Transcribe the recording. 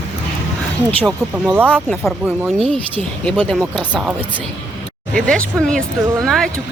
Нічого, купимо лак, нафарбуємо нігті і будемо красавиці. Ідеш по місту і лунають.